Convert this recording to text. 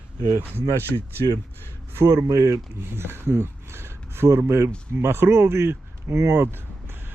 Значить, форми махрові. От.